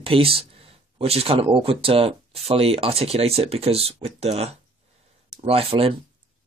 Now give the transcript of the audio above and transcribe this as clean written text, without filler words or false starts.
Piece, which is kind of awkward to fully articulate it because with the rifle in.